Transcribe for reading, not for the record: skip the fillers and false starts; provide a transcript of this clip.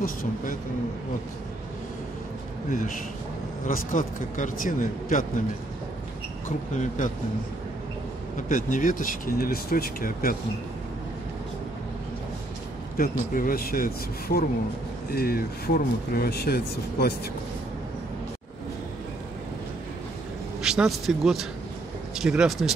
Искусством, поэтому вот, видишь, раскладка картины пятнами, крупными пятнами. Опять не веточки, не листочки, а пятна. Пятна превращаются в форму, и форма превращается в пластику. 16-й год телеграфный.